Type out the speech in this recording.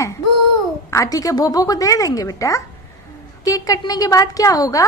ठीक है, भोबो को दे देंगे बेटा। केक कटने के बाद क्या होगा?